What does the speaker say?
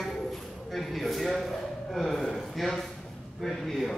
Good heel, heel. Good heel. Good heel.